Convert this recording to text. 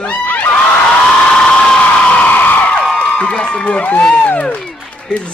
We got some more for you. Here's a